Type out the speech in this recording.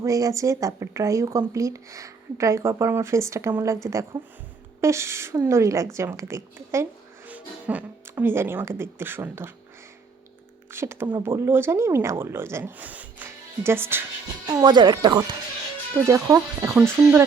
হয়ে গেছে, তারপর ড্রাইও কমপ্লিট। ড্রাই করার পর আমার ফেসটা কেমন লাগছে দেখো, বেশ সুন্দরই লাগছে আমাকে দেখতে, তাই না? আমি জানি আমাকে দেখতে সুন্দর, সেটা তোমরা বললেও জানি, আমি না বললেও জানি, জাস্ট মজার একটা কথা। তো দেখো এখন সুন্দর।